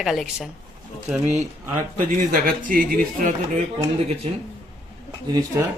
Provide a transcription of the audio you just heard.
Collection. আচ্ছা, আমি আরেকটা জিনিস দেখাচ্ছি। এই জিনিসটা হয়তো সবাই কম দেখেছেন জিনিসটা।